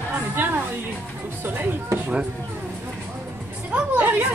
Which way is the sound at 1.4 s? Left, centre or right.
Right.